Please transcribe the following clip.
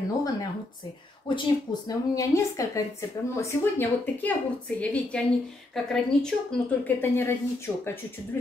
Маринованные огурцы. Очень вкусные. У меня несколько рецептов, но сегодня вот такие огурцы, я, видите, они как родничок, но только это не родничок, а чуть-чуть.